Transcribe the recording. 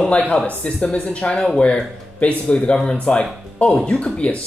Don't like how the system is in China, where basically the government's like, oh, you could be a